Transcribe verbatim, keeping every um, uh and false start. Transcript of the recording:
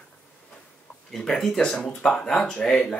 Il Pratitya Samutpada, cioè la